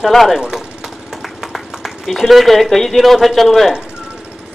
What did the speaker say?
चला रहे हैं वो लोग, पिछले जो है कई दिनों से चल रहे हैं।